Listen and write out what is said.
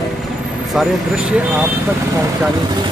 हम सारे दृश्य आप तक पहुंचाने की।